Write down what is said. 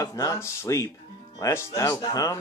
Not sleep, lest thou come.